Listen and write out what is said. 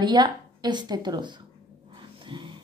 Este trozo.